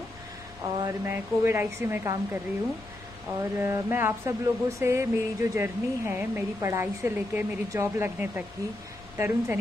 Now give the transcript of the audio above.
और मैं Covid ICU में काम कर रही हूँ। और मैं आप सब लोगों से मेरी जो जर्नी है, मेरी पढ़ाई से लेकर मेरी जॉब लगने तक की, तरुण सैनी।